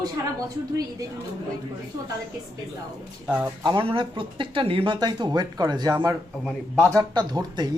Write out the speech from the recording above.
সারা বছর ধরে ঈদের জন্য ওয়েট করে, সো তাদেরকে স্পেস দেওয়া উচিত। আমার মনে হয় প্রত্যেকটা নির্মাতাই তো ওয়েট করে যে আমার মানে বাজারটা ধরতে।